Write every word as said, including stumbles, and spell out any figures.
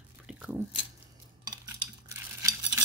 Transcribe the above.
Pretty cool.